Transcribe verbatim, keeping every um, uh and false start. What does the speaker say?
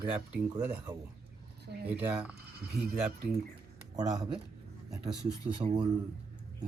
Grafting করে দেখাবো। এটা ভি গ্রাফটিং করা হবে একটা সুস্থ সবল।